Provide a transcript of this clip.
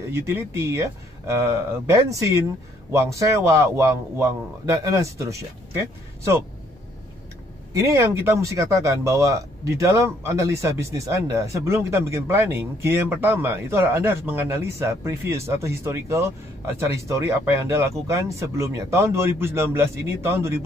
Utility ya, bensin, uang sewa, uang dan seterusnya. Oke? So ini yang kita mesti katakan bahwa di dalam analisa bisnis Anda, sebelum kita bikin planning, G yang pertama itu Anda harus menganalisa previous atau historical, secara histori apa yang Anda lakukan sebelumnya. Tahun 2019 ini, tahun